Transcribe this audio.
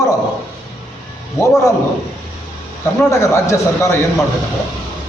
Overall Karnataka ರಾಜ್ಯ ಸರ್ಕಾರ ಏನು ಮಾಡಬೇಕಂದ್ರೆ.